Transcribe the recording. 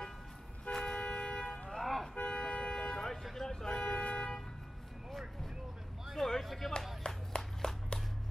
Sorry, check it out, sorry. Sorry, check it out.